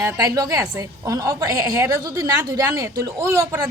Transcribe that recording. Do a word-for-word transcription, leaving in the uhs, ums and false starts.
তাই লগে আছে। হেরে যদি না ধরে আনে তাহলে ওই অপরাধ।